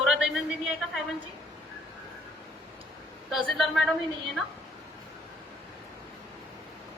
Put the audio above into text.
दैनंदिनी आहे का साहेबांची? तहसीलदार मॅडमही नाही आहे ना?